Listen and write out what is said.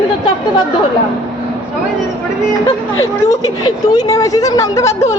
তো চাপতে বাধ্য হলাম। তুই নেমেছিস, আমি নামতে বাধ্য হলাম।